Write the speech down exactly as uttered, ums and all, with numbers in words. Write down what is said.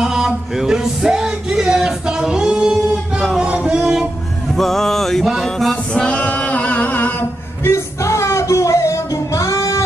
Eu sei que esta luta logo vai, vai passar. Está doendo mais.